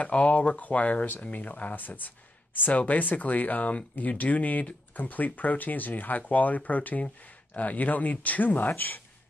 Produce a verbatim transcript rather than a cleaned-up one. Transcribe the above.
All requires amino acids. So basically, um, you do need complete proteins. You need high quality protein. Uh, you don't need too much.